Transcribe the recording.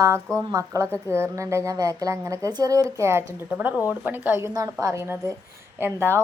കാക്കും മക്കളൊക്കെ കയറുന്നുണ്ട്. ഞാൻ വേക്കൽ അങ്ങനെ ചെറിയൊരു കയറ്റുണ്ട് കേട്ടോ. ഇവിടെ റോഡ് പണി കഴിയുമെന്നാണ് പറയുന്നത്. എന്താ.